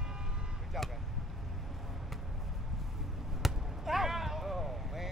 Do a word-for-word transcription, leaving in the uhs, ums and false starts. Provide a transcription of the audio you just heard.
Good job, guys. Oh, man.